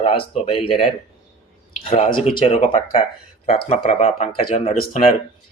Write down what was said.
రాజుతో బయలుదేరారు. రాజుకు చెరొక పక్క రత్నప్రభ, పంకజం నడుస్తున్నారు.